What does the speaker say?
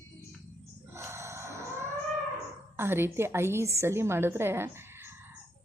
ಆ ರೀತಿ 5 ಸಲ ಮಾಡಿದ್ರೆ.